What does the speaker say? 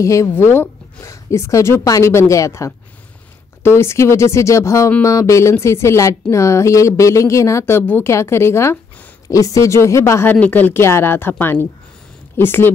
है वो इसका जो पानी बन गया था। तो इसकी वजह से जब हम बेलन से इसे ये बेलेंगे ना, तब वो क्या करेगा, इससे जो है बाहर निकल के आ रहा था पानी, इसलिए।